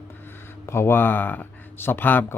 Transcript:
เพราะว่าสภาพ